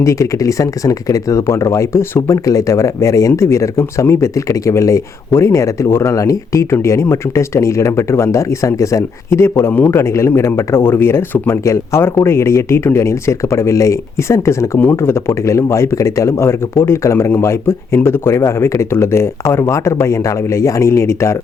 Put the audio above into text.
இந்திய கிரிக்கெட்டில் இஷான் கிஷனுக்கு கிடைத்தது போன்ற வாய்ப்பு சுப்மன் கில்லை தவிர வேற எந்த வீரருக்கும் சமீபத்தில் கிடைக்கவில்லை. ஒரே நேரத்தில் ஒரு நாள் அணி, T20 அணி மற்றும் டெஸ்ட் அணியில் இடம்பெற்று வந்தார் இஷான் கிஷன். இதே போல 3 அணிகளிலும் இடம்பெற்ற ஒரு வீரர் சுப்மன் கில். அவர் கூட இடையே T20 அணியில் சேர்க்கப்படவில்லை. இஷான் கிஷனுக்கு 3 வித போட்டிகளிலும் வாய்ப்பு கிடைத்தாலும் அவருக்கு போட்டியில் களமிறங்கும் வாய்ப்பு என்பது குறைவாகவே கிடைத்துள்ளது. அவர் வாட்டர் பாய் என்ற அளவிலேயே அணியில் நீடித்தார்.